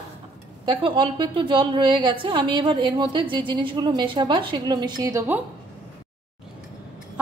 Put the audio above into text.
দেখো অল্প একটু জল রয়ে গেছে। আমি এবার এর মধ্যে যে জিনিসগুলো মেশাবার সেগুলো মিশিয়ে দেবো।